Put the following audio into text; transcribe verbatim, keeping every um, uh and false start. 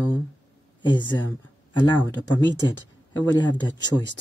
Is um, allowed or permitted. Everybody have their choice.